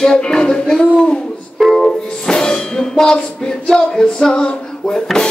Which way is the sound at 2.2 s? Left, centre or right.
Centre.